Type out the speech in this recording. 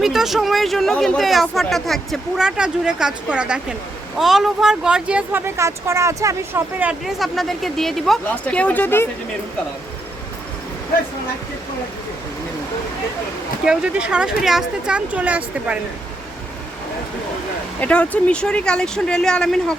সীমিত সময়ের জন্য কিন্তু এই অফারটা থাকছে। পুরাটা জুড়ে কাজ করা দেখেন, all over gorgeous ভাবে কাজ করা আছে। আমি শপের অ্যাড্রেস আপনাদেরকে দিয়ে দিব। কেউ যদি সরাসরি আসতে চান চলে আসতে পারেন। এটা হচ্ছে মিশরি কালেকশন, রেলওয়ে আলামিন।